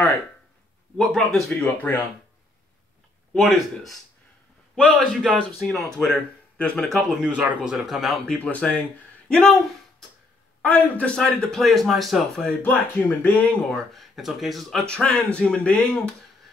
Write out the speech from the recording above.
Alright, what brought this video up, Prion? What is this? Well, as you guys have seen on Twitter, there's been a couple of news articles that have come out and people are saying, you know, I've decided to play as myself, a black human being, or in some cases, a trans human being.